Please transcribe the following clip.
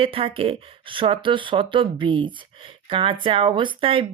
থাকে শত শত বীজ। কাঁচা অবস্থায়।